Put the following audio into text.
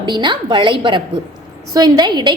அப்படின்னா வளைபரப்பு. ஸோ இந்த இடை